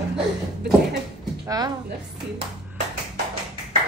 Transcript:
بتحب نفسي.